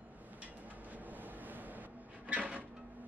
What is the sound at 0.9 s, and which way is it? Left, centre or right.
Cupboard open or close, right.